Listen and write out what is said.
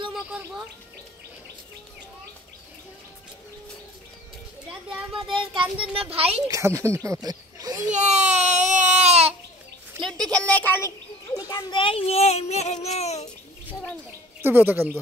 করব। এটা আমাদের কান্দেন না ভাই, কান্দেন না ভাই। লুডু খেললে খালি খালি কান্দে। ইয়ে। তুমিও তো কান্দো।